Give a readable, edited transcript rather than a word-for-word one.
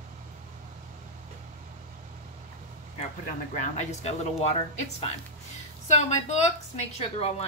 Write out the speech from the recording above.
I'll put it on the ground. I just got a little water. It's fine. So my books, make sure they're all lined.